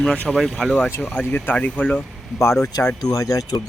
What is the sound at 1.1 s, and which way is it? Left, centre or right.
Speech, left.